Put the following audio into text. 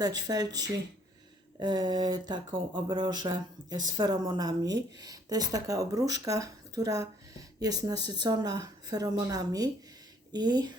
Dać Felci taką obrożę z feromonami. To jest taka obróżka, która jest nasycona feromonami i